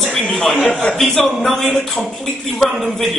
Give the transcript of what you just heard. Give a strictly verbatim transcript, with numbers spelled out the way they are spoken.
Screen behind me. These are nine completely random videos.